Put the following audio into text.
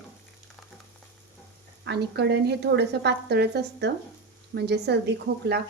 आणि कढण हे थोडंसं पातळच असतं, म्हणजे सर्दी खोकला.